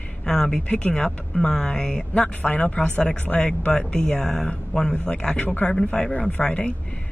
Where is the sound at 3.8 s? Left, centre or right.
Centre.